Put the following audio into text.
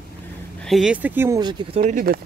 Есть такие мужики, которые любят.